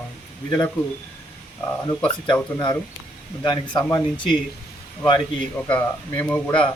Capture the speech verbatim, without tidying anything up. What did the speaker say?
విధులకు ఆ, అనుపస్థితి అవుతున్నారు. దానికి సంబంధించి వారికి ఒక మేము కూడా.